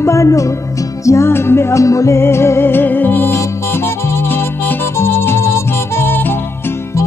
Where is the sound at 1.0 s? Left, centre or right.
Left.